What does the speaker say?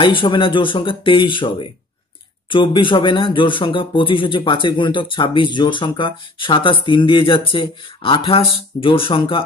22 হবে না জোড় সংখ্যা, 23 হবে। 24 হবে না জোড় সংখ্যা, 25 হচ্ছে 5-এর গুণিতক, 26 জোড় সংখ্যা, 27 3 দিয়ে যাচ্ছে, 28 জোড় সংখ্যা।